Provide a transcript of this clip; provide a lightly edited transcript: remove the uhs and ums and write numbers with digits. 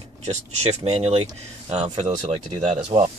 Just shift manually for those who like to do that as well.